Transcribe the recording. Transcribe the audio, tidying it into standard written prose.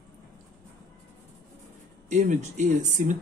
Image is symmetric.